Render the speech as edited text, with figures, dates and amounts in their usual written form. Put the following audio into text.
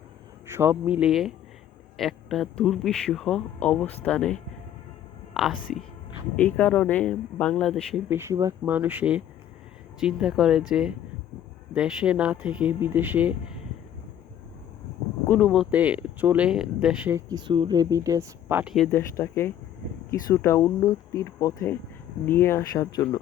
সব মিলিয়ে একটা দুর্বিষহ অবস্থানে আছি। এই কারণে বাংলাদেশের বেশিরভাগ মানুষই চিন্তা করে যে দেশে না থেকে বিদেশে কোনো মতে চলে দেশে কিছু রেমিটেন্স পাঠিয়ে দেশটাকে কিছুটা উন্নতির পথে নিয়ে আসার জন্য।